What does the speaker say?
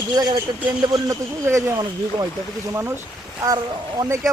যে জায়গায় একটা ট্রেন্ডে পরিণত হয়েছে, ওই জায়গায় যে মানুষ ভিউ কমাইতেছে কিছু মানুষ। আর অনেকে।